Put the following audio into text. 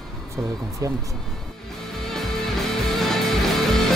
Solo que confiamos.